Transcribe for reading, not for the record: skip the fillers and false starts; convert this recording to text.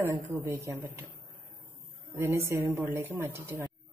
നിങ്ങൾക്ക് ഉപയോഗിക്കാൻ പറ്റും. ഇതിനെ സേവിങ് ബോളിലേക്ക് മാറ്റിയിട്ട്.